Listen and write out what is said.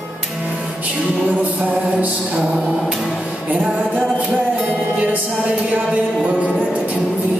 You have a fast car, and I got a plan to get us out of here. I've been working at the convenience.